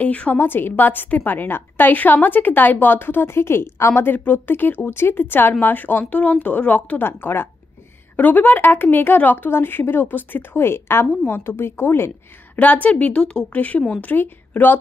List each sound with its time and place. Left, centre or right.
0.0 s a woman's voice: left
12.5 s a woman's voice: left